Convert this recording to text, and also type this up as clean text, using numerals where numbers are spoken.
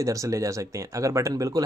इधर से ले जा सकते हैं। अगर बटन बिल्कुल